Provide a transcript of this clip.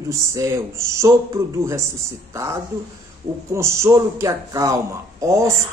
Do céu, sopro do ressuscitado, o consolo que acalma,